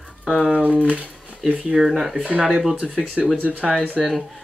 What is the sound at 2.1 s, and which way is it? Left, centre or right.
Speech, right.